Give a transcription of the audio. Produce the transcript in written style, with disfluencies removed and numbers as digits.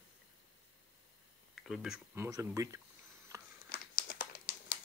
То бишь, может быть.